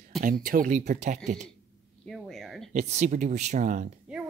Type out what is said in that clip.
I'm totally protected. You're weird. It's super duper strong. You're